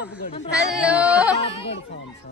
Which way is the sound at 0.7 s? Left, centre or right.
Centre.